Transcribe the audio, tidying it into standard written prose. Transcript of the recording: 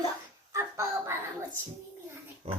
아빠가 말한 거 지민이가 내 거.